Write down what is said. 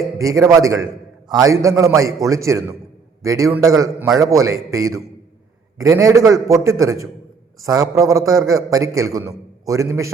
ഭീകരവാദികൾ ആയുധങ്ങളുമായി ഒളിച്ചിരുന്നു. വെടിയുണ്ടകൾ മഴ പോലെ പെയ്തു. ഗ്രനേഡുകൾ പൊട്ടിത്തെറിച്ചു. സഹപ്രവർത്തകർക്ക് പരിക്കേൽക്കുന്നു. ഒരു നിമിഷം.